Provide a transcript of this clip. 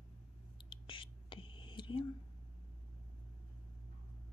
4.